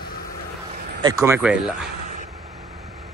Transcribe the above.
È come quella.